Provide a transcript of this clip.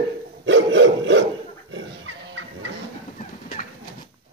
(no speech)